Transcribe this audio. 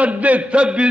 သစ်သပ